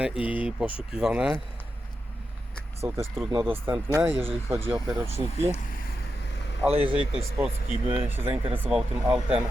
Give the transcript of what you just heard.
I poszukiwane. Są też trudno dostępne, jeżeli chodzi o te roczniki. Ale jeżeli ktoś z Polski by się zainteresował tym autem,